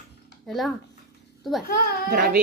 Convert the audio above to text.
E là. Dov'è? Bravi.